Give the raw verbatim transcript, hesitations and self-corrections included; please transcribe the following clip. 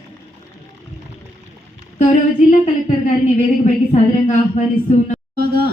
గౌరవ జిల్లా కలెక్టర్ గారిని వేదికపైకి సాదరంగా ఆహ్వానిస్తూ ఉన్నాం. బాగా.